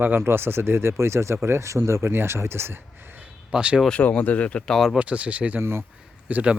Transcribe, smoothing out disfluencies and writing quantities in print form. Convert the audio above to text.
বাগানটা আস্তে আস্তে ধীরে ধীরে পরিচর্যা করে সুন্দর করে নিয়ে আসা হইতেছে। পাশে অবশ্য আমাদের একটা টাওয়ার বসতেছে, সেই জন্য কিছুটা।